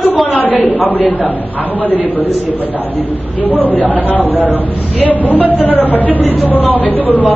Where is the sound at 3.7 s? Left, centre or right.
Left.